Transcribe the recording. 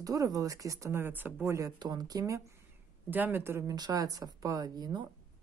Волоски становятся более тонкими, диаметр уменьшается в половину.